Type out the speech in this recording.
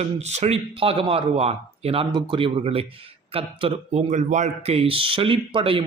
செழிப்பாக மாறுவான். என் அன்புக்குரியவர்களே, கர்த்தர் உங்கள் வாழ்க்கை செழிப்படையும்.